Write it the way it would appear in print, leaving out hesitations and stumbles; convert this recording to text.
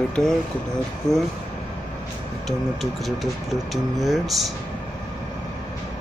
Could help automatic rudder plating aids.